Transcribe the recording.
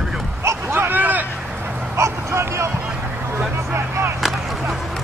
Open 1 minute. Open.